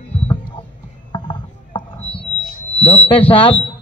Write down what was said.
Doctor Saheb.